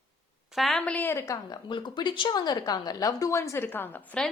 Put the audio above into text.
ஃபேமிலியே இருக்காங்க, உங்களுக்கு பிடிச்சவங்க இருக்காங்க, லவ்டு ஒன்ஸ் இருக்காங்க, ஃப்ரெண்ட்ஸ்.